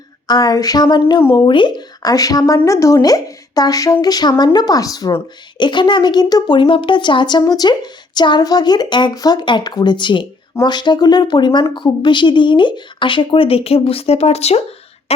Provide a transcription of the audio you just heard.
আর সামান্য মৌরি আর সামান্য ধনে, তার সঙ্গে সামান্য পাঁচফোড়ন। এখানে আমি কিন্তু পরিমাপটা চা চামচের 4 ভাগের 1 ভাগ অ্যাড করেছি। মশলাগুলোর পরিমাণ খুব বেশি দিইনি, আশা করে দেখে বুঝতে পারছো।